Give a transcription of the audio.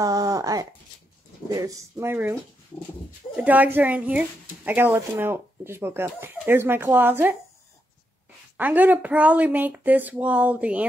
There's my room. The dogs are in here. I gotta let them out. I just woke up. There's my closet. I'm gonna probably make this wall the